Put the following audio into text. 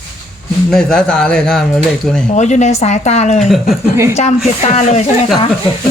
ในสายตาเลยนะเลขตัวนี้ โอ้อยู่ในสายตาเลย จำติดตาเลยใช่ไหมคะ?